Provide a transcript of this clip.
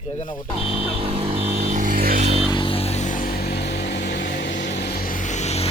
ఏదైనా ఒకటి.